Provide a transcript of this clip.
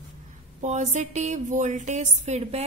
Positive voltage feedback.